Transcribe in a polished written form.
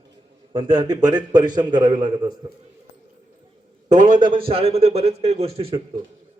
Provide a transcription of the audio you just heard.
पण त्यासाठी बरेच परिश्रम करावे लागत असतात. तुम्हाला माहिती आहे, आपण शाळेमध्ये बरेच काही गोष्टी शिकतो.